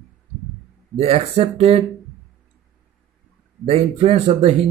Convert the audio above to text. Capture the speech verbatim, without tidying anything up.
They accepted the influence of the Hindu.